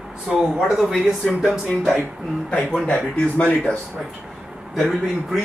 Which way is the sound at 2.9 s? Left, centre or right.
Left.